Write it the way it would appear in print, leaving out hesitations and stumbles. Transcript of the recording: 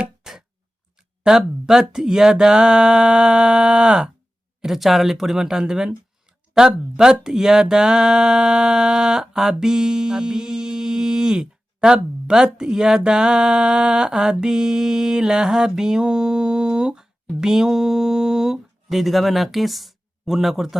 তাব্বাত ইয়াদা, এটা 4 আলিফ পরিমাণ টান দেবেন। তাব্বাত ইয়াদা আবি, তাব্বাত ইয়াদা আবি লাহাবিউ বিউ, ঈদগামে নাকিস গুণনা করতে।